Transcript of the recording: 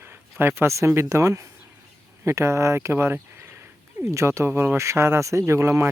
5% বিদ্যমান। এটা একেবারে যত বড় সার আছে যেগুলো।